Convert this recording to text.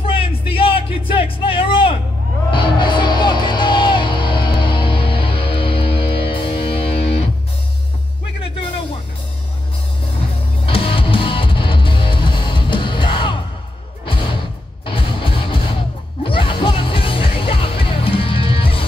Friends, the Architects later on. Make some fucking noise. We're gonna do another one now. Rap on to the.